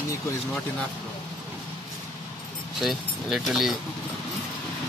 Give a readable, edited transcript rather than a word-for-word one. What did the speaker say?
Nico is not enough, bro. See, literally.